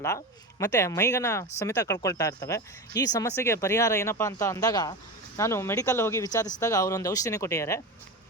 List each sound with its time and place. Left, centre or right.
0.6 s speech: centre